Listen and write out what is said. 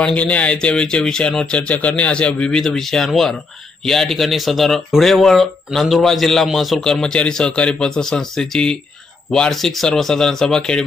घेणे, आयत्या वेळच्या विषयांवर चर्चा करणे अशा विविध विषयांवर या ठिकाणी सदर धुळे व नंदुरबार जिल्हा महसूल कर्मचारी सहकारी पतसंस्थेची वार्षिक सर्वसाधारण सभा खेडे.